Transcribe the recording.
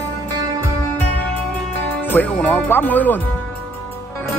Phế của nó quá mới luôn.